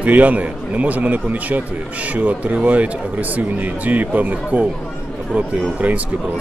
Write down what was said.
Віряни, не можемо не помічати, що тривають агресивні дії певних кол проти Української православної.